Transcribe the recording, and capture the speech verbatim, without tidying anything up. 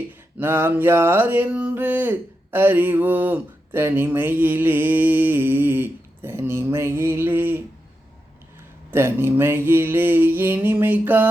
நாம் யார் என்று அறிவோம் தனிமையிலே, தனிமையிலே, தனிமையிலே இனிமை.